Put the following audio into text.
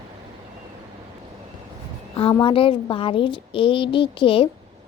আমাদের বাড়ির এই দিকে।